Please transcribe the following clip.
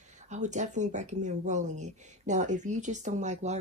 I would definitely recommend rolling it. Now, if you just don't like water